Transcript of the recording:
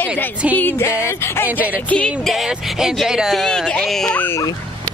Jada Team Des and Jada Team Des and Jada. Hey.